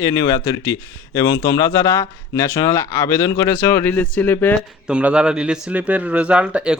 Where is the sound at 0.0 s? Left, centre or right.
Left.